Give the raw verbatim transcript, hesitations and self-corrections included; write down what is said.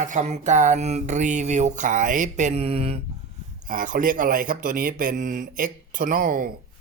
ทำการรีวิวขายเป็น อ่าเขาเรียกอะไรครับตัวนี้เป็น external.